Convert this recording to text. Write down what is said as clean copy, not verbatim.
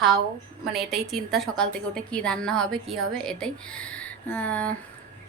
খাও, মানে এটাই চিন্তা সকাল থেকে উঠে কী রান্না হবে কী হবে এটাই।